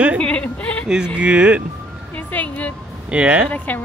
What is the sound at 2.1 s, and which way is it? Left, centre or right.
Music, left.